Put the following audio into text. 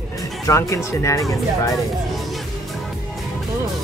Drunken Shenanigans Fridays. Cool.